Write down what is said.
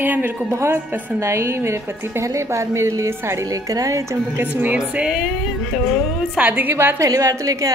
है, मेरे को बहुत पसंद आई। मेरे पति पहले बार मेरे लिए साड़ी लेकर आए जम्मू कश्मीर से, तो शादी के बाद पहली बार तो लेके।